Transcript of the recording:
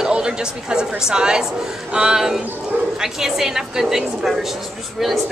Older just because of her size. I can't say enough good things about her. She's just really special.